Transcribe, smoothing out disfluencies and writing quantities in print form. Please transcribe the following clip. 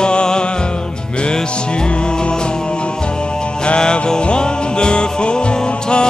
I'll miss you. Have a wonderful time.